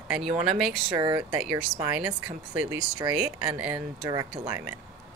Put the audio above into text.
And you want to make sure that your spine is completely straight and in direct alignment.